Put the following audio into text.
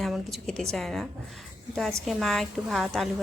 এমন কিছু খেতে চায় না। তো আজকে মা একটু ভাত আলু।